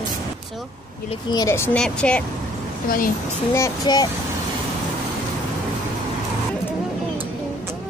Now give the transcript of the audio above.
So, you're looking at that Snapchat. Tengok ni. Snapchat.